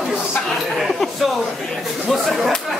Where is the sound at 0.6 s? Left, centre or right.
Centre.